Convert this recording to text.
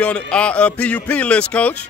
On the PUP list, Coach.